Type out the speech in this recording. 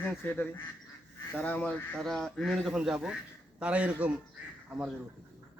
Secretary, তারা ইউনিয়নে যখন যাব তারা এরকম আমাদের অতিথি।